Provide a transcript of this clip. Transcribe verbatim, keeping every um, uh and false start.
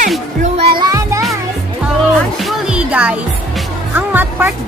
And Rowella and I. Actually, guys, ang Mat Park.